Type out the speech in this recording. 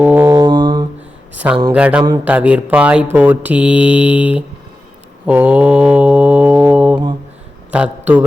ஓம் சங்கடம் தவிர்ப்பாய் போற்றி. ஓம் தத்துவ.